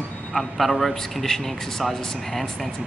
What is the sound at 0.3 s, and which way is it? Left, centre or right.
A man's voice, centre.